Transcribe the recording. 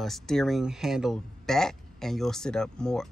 steering handle back and you'll sit up more